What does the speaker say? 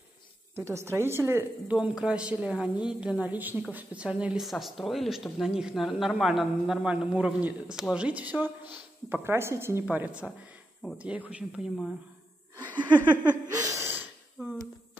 Когда строители дом красили, они для наличников специальные леса строили, чтобы на них нормально, на нормальном уровне сложить все, покрасить и не париться. Вот, я их очень понимаю. Вот.